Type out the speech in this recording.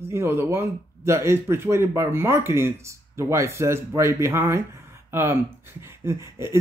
The one that is persuaded by marketing, the wife says right behind.